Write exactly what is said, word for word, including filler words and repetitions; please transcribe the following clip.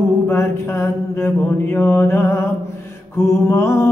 برکنده بنیادم. کو.